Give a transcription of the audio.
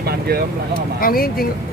มันเยิ้มแล้วก็เอามา เอางี้จริงๆ